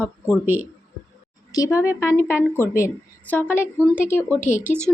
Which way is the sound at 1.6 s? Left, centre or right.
Centre.